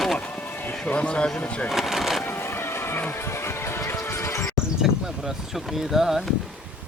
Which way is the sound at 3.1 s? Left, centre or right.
Left.